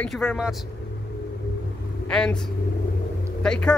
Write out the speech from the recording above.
Thank you very much and take care.